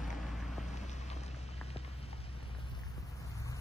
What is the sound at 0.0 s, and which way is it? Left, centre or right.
Vehicle, centre.